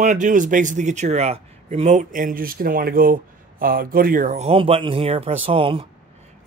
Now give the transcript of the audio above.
Want to do is basically get your remote, and you're just going to want to go to your home button here, press home.